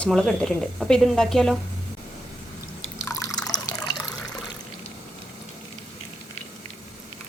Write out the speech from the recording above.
പച്ചമുളക് എടുത്തിട്ടുണ്ട്. അപ്പോൾ ഇതുണ്ടാക്കിയാലോ?